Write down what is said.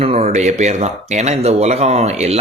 பேர் தான். ஏன்னா இந்த உலகம் எல்லா